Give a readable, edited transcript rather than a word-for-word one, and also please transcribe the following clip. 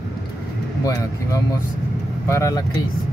Bueno, aquí vamos para la Case.